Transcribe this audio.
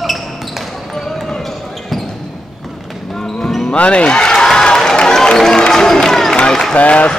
Money. Nice pass.